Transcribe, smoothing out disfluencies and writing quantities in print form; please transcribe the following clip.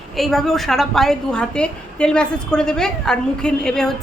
এইভাবে ও সারা পায়ে দু হাতে তেল ম্যাসেজ করে দেবে আর মুখে নেবে হচ্ছে।